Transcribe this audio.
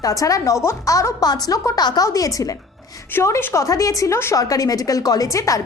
তাছাড়া নগদ আরও 5 লক্ষ টাকাও দিয়েছিলেন। সৌরিশ কথা দিয়েছিল সরকারি মেডিকেল কলেজে তার